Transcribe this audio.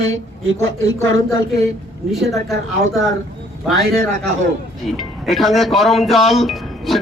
এই করমজলকে নিষেধাজ্ঞার আওতার বাইরে রাখা হোক। এখানে করমজল।